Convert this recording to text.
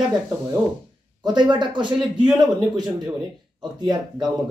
व्यक्त भयो, कतैबाट कसैले दिएन भन्ने क्वेसन उठ्यो भने अख्तियार गाउँमा।